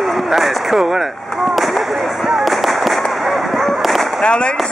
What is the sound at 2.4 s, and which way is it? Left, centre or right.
Firecracker, centre.